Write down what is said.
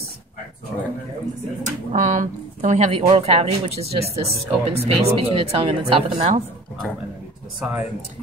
Then we have the oral cavity, which is just this open space between the tongue and the top of the mouth. Okay. And then to the side.